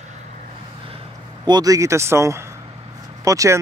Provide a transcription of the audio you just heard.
Łodygi też są pocięte.